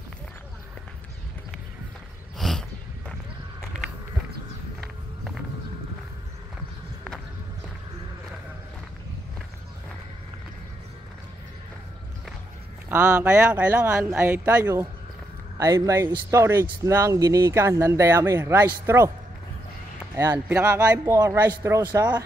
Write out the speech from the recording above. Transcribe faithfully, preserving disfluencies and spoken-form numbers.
Ah, kaya kailangan ay tayo ay may storage ng ginikan ng dayami, rice straw. Ayan, pinakakain po ang rice straw sa